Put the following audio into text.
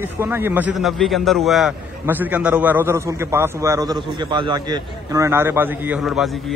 इसको ना ये मस्जिद नबवी के अंदर हुआ है, मस्जिद के अंदर हुआ है, रोज़ा रसूल के पास हुआ है, रोज़ा रसूल के पास जाके इन्होंने नारेबाजी की है, हुल्लड़बाजी की।